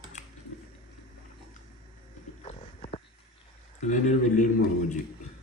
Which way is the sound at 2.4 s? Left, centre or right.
Centre.